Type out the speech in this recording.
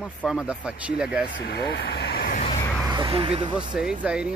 Forma da Fatilha HSL Wolf, eu convido vocês a irem